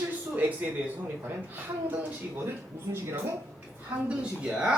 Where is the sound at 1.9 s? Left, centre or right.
Right.